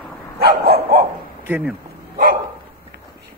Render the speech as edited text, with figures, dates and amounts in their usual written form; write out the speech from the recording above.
Canyon.